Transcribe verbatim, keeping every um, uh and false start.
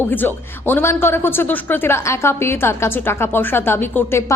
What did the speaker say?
অভিযোগ। অনুমান করা হচ্ছে, দুষ্কৃতীরা একা পেয়ে তার কাছে টাকা পয়সা দাবি করতে।